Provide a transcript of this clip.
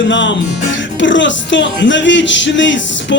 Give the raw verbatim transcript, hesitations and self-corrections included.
Нам просто на вічний спокій.